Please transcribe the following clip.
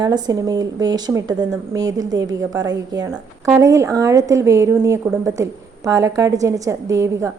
സിനിമയിൽ വേഷമിട്ടതെന്നും മേതിൽ ദേവിക പറയുകയാണ്. കലയിൽ ആഴത്തിൽ വേരൂന്നിയ കുടുംബത്തിൽ പാലക്കാട് ജനിച്ച ദേവിക.